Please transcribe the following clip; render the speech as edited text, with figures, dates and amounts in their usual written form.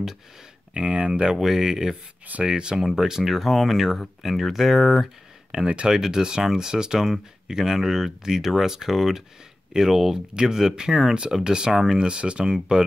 And that way, if, say, someone breaks into your home and you're there and they tell you to disarm the system, you can enter the duress code. It'll give the appearance of disarming the system, but